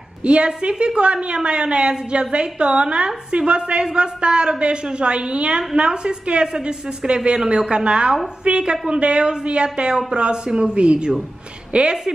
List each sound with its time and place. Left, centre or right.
0.2 s a woman's voice: right
11.7 s a woman's voice: right